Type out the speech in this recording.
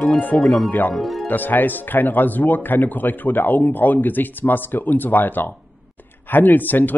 Vorgenommen werden. Das heißt, keine Rasur, keine Korrektur der Augenbrauen, Gesichtsmaske und so weiter. Handelszentren.